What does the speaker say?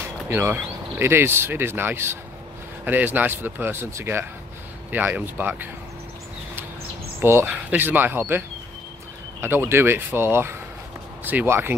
You know, it is nice, and it is nice for the person to get the items back. But this is my hobby. I don't do it for see what I can